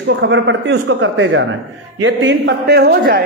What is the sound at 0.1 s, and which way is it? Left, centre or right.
A man's voice, right.